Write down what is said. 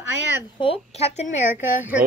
I have Hulk, Captain America,